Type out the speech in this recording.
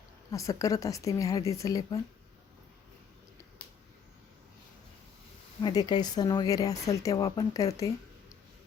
असं करत असते मी हळदीचं लेपन. मध्ये काही सण वगैरे असेल तेव्हा पण करते.